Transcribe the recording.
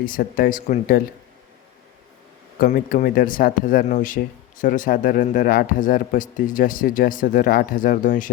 27 quintal, कमीत कमी दर 7900, सर्वसाधारण दर 8035, जास्तीत जास्त दर 8200.